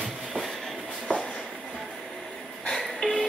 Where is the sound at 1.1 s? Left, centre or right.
Left.